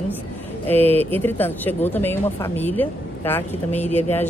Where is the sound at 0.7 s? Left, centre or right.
Centre.